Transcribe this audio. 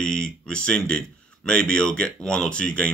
Be rescinded. Maybe he'll get one or two games.